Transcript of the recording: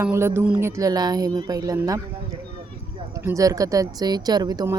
चांगलं धुवून घेतलेलं आहे मी पहिल्यांदा. जर का त्याची चरबी तुम्हाला.